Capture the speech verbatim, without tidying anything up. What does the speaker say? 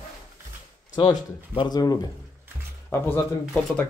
Coś ty, bardzo ją lubię. A poza tym, po co tak